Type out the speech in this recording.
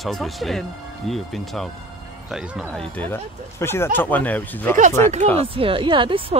Told, Grizzly. You have been told. That is not how you do that. Especially that top one there, which is like a flat colours here. Yeah, this one.